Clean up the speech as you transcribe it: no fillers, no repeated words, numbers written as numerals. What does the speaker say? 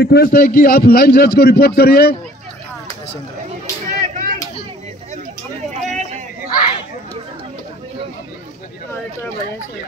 Request है कि आप लाइन जज को रिपोर्ट करिए।